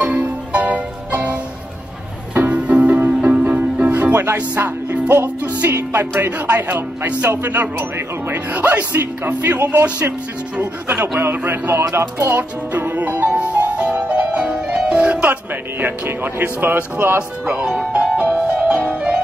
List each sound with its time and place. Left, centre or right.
0.0 s music: centre
5.1 s speech: right
5.6 s music: right
8.3 s speech: right
11.0 s music: right
11.3 s speech: right
11.9 s music: right; by 15.3 s centre
15.8 s speech: right
17.5 s music: centre